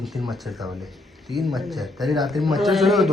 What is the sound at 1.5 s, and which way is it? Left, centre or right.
A man's voice, centre.